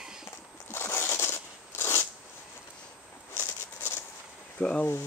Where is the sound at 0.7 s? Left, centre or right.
Left.